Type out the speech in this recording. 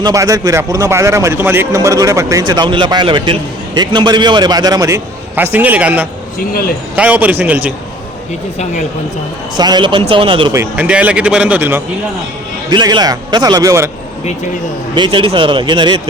पूर्ण बाजार फिरा, पूर्ण बाजारामध्ये तुम्हाला एक नंबर जोड्या फक्त यांच्या दावणीला पाहायला भेटेल. एक नंबर व्यवहार आहे बाजारामध्ये. हा सिंगल आहे का अण्णा? सिंगल आहे. काय ऑफर आहे सिंगलची? किती सांगायला 55. सांगायला 55,000 रुपये आणि द्यायला कितीपर्यंत होतील मग? दिला ना. दिला गेला. कसा आला व्यवहार? 42,000. 42,000ला घेणार आहेत.